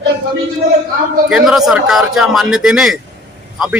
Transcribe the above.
केंद्र सरकारच्या मान्यतेने.